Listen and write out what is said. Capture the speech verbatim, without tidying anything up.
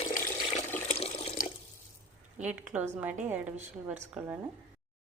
Lid close ಮಾಡಿ ಎರಡು whistle ಬರ್ಸ್ಕೊಳ್ಳೋಣ.